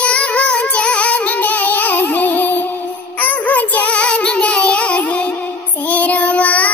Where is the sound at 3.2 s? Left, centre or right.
Left.